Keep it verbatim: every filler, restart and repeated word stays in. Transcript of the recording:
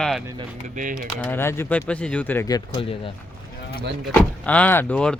હા, રાજુભાઈ પછી જ ઉતરે, ગેટ ખોલજો તાર. બંધ કર. હા, ડોર.